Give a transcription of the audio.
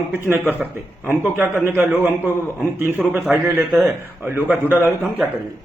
कुछ नहीं कर सकते। हमको क्या करने का, लोग हमको, हम 300 रुपये सैलरी लेते हैं और लोग का झूठा डाले तो हम क्या करेंगे?